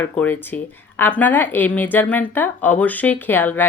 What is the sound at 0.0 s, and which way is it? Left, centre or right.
Speech, centre.